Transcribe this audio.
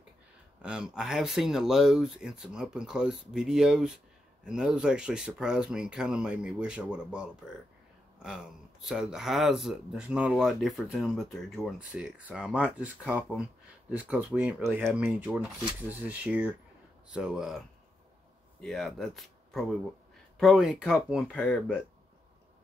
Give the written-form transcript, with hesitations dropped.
I have seen the lows in some up and close videos, and those actually surprised me and kind of made me wish I would have bought a pair. So the highs, there's not a lot of difference in them, but they're Jordan 6. So I might just cop them just because we ain't really had many Jordan 6s this year. So, yeah, that's probably cop one pair, but